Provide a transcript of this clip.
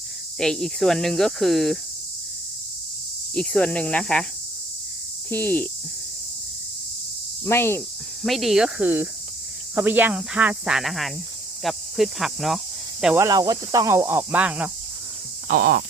แต่อีกส่วนหนึ่งก็คือ อีกส่วนหนึ่งนะคะ ที่ ไม่ดีก็คือ เขาไปแย่งธาตุสารอาหารกับพืชผักเนาะแต่ว่าเราก็จะต้องเอาออกบ้างเนาะ เอาออก